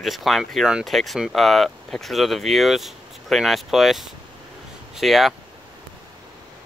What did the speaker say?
Just climb up here and take some pictures of the views. It's a pretty nice place. So yeah.